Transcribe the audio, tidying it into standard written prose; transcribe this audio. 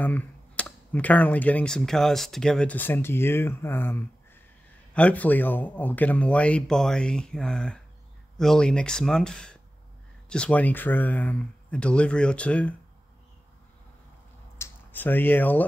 I'm currently getting some cars together to send to you. Hopefully I'll get them away by early next month. Just waiting for a delivery or two. So yeah, I'll